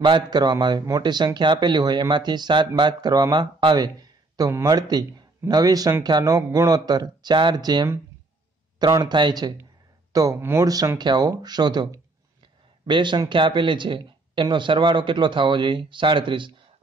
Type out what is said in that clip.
બાદ કરવામાં આવે, મોટી સંખ્યા આપેલી હોય એમાંથી 7 બાદ કરવામાં આવે તો મળતી નવી સંખ્યાનો ગુણોત્તર 4:3 થાય છે. તો મૂળ સંખ્યાઓ શોધો. બે સંખ્યા આપેલી છે, એમનો સરવાળો કેટલો થવો જોઈએ? 37.